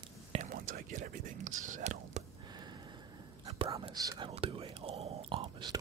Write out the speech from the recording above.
And once I get everything settled, I promise I will do a whole office tour.